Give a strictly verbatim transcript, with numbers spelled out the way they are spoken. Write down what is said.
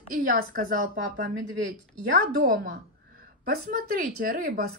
И я, сказал папа медведь, я дома. Посмотрите, рыба.